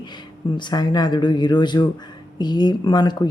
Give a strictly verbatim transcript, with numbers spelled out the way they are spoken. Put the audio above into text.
సాయినాథుడు ఈరోజు ఈ మనకు.